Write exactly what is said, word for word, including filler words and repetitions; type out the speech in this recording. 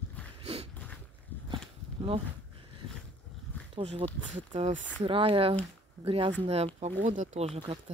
Но тоже вот эта сырая, грязная погода тоже как-то.